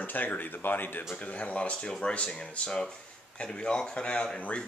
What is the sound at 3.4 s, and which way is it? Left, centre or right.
Speech, centre.